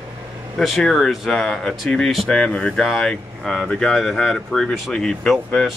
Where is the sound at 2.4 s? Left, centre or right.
Centre.